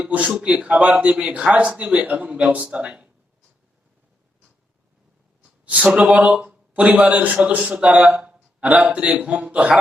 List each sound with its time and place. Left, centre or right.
0.0 s a man's voice: right
6.0 s speech: right